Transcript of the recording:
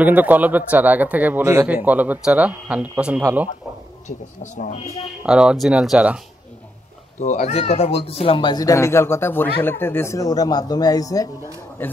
কিন্তু কলপের চারা, আগে থেকে বলে রাখি, কলপের চারা 100% ভালো। ঠিক আছে, আসসালামু আলাইকুম। আর অরিজিনাল চারা। তো আর যে কথা বলতেছিলাম ভাই, যেটা লিগাল কথা, বরিশালের থেকে দিয়েছিল, ওরা মাধ্যমে আইছে।